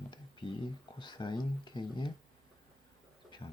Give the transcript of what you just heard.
B 코사인 K의 변.